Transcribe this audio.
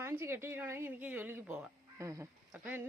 വാങ്ങിച്ച് കെട്ടിയിട്ടുണ്ടെങ്കിൽ എനിക്ക് ജോലിക്ക് പോകാം. അപ്പം.